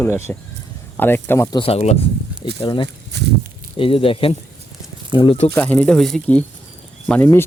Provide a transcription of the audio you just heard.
চলে আসে। আর একটা মাত্র ছাগল আছে, এই কারণে এই যে দেখেন, মূলত কাহিনীটা হয়েছে কি, মানে।